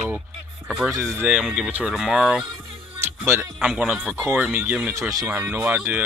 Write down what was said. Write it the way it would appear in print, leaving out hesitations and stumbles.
Her birthday is today. I'm gonna give it to her tomorrow. But I'm gonna record me giving it to her. She gonna have no idea.